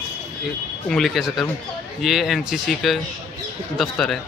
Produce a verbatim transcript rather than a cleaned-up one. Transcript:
ये उंगली कैसे करूं, ये N C C का दफ्तर है।